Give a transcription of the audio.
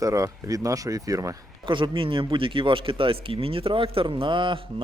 Від нашої фірми. Також обмінюємо будь-який ваш китайський міні-трактор на